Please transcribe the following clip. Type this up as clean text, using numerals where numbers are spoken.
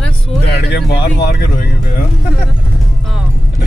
सो बैठ के मार मार के रोएंगे फिर। हाँ।